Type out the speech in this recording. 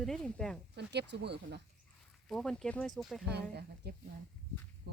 ได้ดิแป้ง เพิ่นเก็บซุมื้อเพิ่นว่า โอ้เพิ่นเก็บหน่วยสุกไปขาย แม่นจ้ะเพิ่นเก็บงาน